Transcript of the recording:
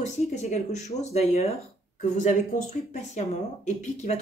Aussi que c'est quelque chose d'ailleurs que vous avez construit patiemment et puis qui va